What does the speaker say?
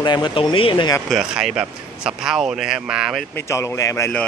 แรมกันตรงนี้นะครับเผื่อใครแบบสะเพร่านะฮะมาไม่จองโรงแรมอะไรเลย